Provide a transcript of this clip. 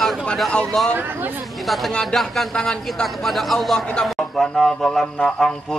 Kepada Allah, kita tengadahkan tangan kita kepada Allah, kita Rabbana zalamna.